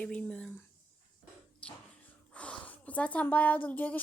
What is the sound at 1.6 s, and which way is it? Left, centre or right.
A woman's voice, centre.